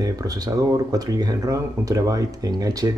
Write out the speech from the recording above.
Procesador, 4 GB en RAM, 1 TB en HD.